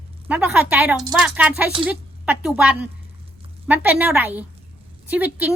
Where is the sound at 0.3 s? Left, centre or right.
Centre.